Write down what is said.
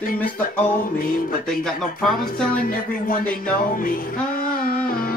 They miss the old me, but they got no problems telling everyone they know me. Ah.